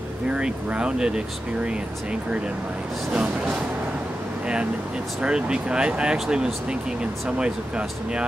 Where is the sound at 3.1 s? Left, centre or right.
Centre.